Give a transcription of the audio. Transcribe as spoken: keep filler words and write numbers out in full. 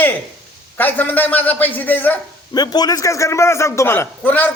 काय संबंध आहे माझा पैसे द्यायचा? मी पोलीस केस करेन बरं, सांगतो मला. कोणावर?